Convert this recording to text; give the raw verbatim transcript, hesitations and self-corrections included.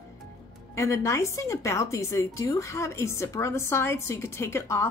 And the nice thing about these, they do have a zipper on the side, so you could take it off.